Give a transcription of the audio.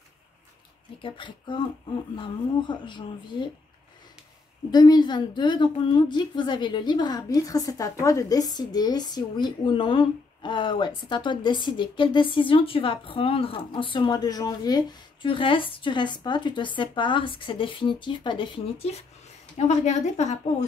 Les Capricornes en amour, janvier 2022. Donc, on nous dit que vous avez le libre arbitre. C'est à toi de décider si oui ou non. Ouais, c'est à toi de décider quelle décision tu vas prendre en ce mois de janvier. Tu restes, tu restes pas, tu te sépares. Est-ce que c'est définitif, pas définitif? Et on va regarder par rapport au